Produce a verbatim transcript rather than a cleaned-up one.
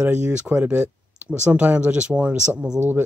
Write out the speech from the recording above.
That I use quite a bit, but sometimes I just wanted something with a little bit.